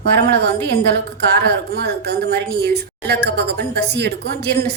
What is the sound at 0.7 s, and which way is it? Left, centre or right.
A woman's voice, right.